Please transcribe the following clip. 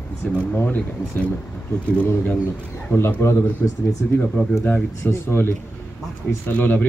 Insieme a Monica, insieme a tutti coloro che hanno collaborato per questa iniziativa, proprio David Sassoli installò la prima.